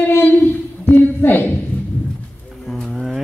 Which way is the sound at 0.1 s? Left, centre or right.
Left.